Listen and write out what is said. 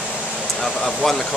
I've won the